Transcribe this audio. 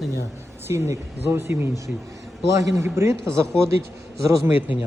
Цінник зовсім інший. Плагін гібрид заходить з розмитненням.